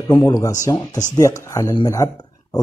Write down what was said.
L'homologation، تصديق على الملعب.